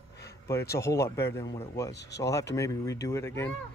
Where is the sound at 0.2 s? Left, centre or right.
Centre.